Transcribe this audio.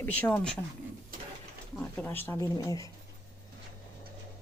Bir şey olmuş ona. Arkadaşlar, benim ev.